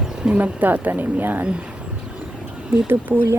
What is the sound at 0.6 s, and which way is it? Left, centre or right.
Speech, right.